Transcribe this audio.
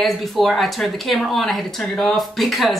As before I turned the camera on, I had to turn it off because